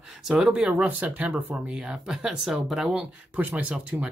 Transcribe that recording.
So it'll be a rough September for me. But I won't push myself too much.